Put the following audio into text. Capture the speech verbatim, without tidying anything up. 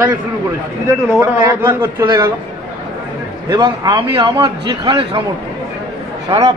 আগে শুরু করেছি, এক লাখ চলে গেল। এবং আমি আমার যেখানে সামর্থ্য সারা।